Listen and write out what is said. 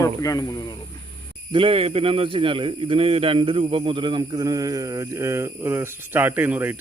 കുഴപ്പമില്ലാണ്ട് മുന്നോളും. ഇതിൽ പിന്നെന്ന് വെച്ച് കഴിഞ്ഞാൽ ഇതിന് 2 രൂപ മുതൽ നമുക്കിതിന് സ്റ്റാർട്ട് ചെയ്യുന്നു റേറ്റ്.